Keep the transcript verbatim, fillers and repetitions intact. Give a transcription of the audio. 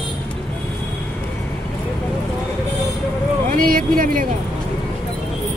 नहीं, एक मिला मिलेगा।